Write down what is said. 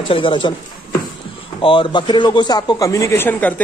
चल इधर चल। और बकरे लोगों से आपको कम्युनिकेशन करते।